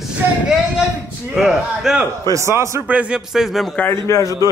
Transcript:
Cheguei, é mentira. Não, foi só uma surpresinha pra vocês mesmo. O Carlinhos me ajudou.